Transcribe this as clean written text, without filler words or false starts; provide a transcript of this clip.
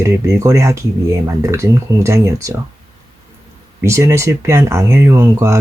밀거래하기 위해 만들어진 공장이었죠. 미션에 실패한 앙헬 요원과